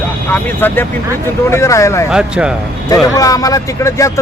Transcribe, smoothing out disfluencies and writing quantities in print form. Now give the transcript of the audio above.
आम्ही सध्या पिंपरी चिंचवडीत राहायला आहे. त्याच्यामुळे आम्हाला तिकडे जास्त.